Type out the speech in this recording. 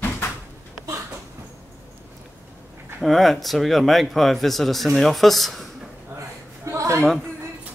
Alright, so we got a magpie visit us in the office. Come on.